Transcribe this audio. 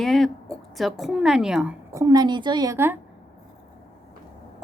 저 콩란이요. 콩란이죠, 얘가?